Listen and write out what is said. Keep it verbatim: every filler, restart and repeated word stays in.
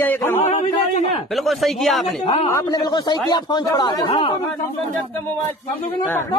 एक नंबर। बिल्कुल सही किया आपने, आपने बिल्कुल सही किया, फोन छोड़ा के। हाँ।